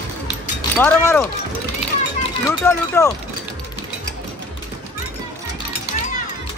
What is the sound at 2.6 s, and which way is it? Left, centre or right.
Speech, centre.